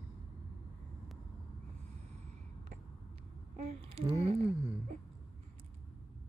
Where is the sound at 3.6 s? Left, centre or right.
Right.